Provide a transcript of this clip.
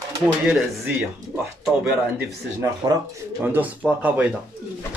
وهي العزيه، واحد الطوبيره عندي في السجنه أخرى وعنده صفاقه بيضاء.